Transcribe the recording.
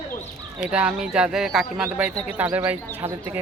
এটা আমি যাদের কাকিমাদের বাড়ি থাকি তাদের বাড়ি ছাদের থেকে।